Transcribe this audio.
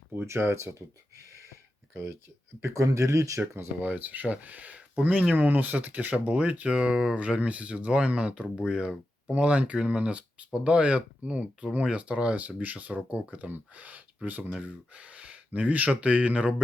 Получається тут, як кажуть, епікондиліт, чи як називається. Ще по мінімуму, ну, все-таки ще болить, вже місяців два він мене турбує. Помаленьку він мене спадає, ну, тому я стараюся більше сороковки там з плюсом не вішати і не робити.